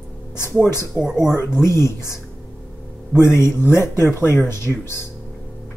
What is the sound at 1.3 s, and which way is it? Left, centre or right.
Speech, left.